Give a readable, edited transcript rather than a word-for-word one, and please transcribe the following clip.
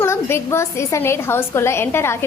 Bigg Boss season 8 ஹவுஸ்குள்ள enter ஆகி.